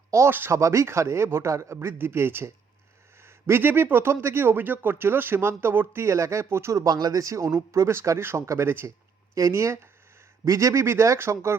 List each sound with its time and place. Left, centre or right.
0.3 s speech: right
0.5 s speech: right
6.9 s speech: right
7.2 s speech: right